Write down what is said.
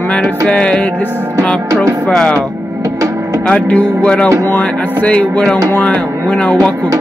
Matter of fact, this is my profile. I do what I want, I say what I want when I walk with.